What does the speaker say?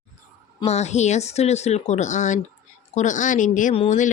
മാഹിയ സുലുസുൽ ഖുർആൻ. ഖുർആനിന്റെ മൂന്നിൽ.